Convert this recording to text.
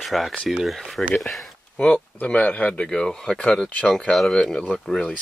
Tracks either, frigate. Well, the mat had to go. I cut a chunk out of it and it looked really